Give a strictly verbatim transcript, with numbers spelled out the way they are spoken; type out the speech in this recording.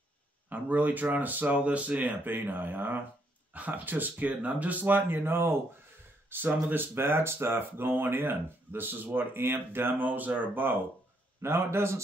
I'm really trying to sell this amp, ain't I, huh? I'm just kidding. I'm just letting you know some of this bad stuff going in. This is what amp demos are about. Now, it doesn't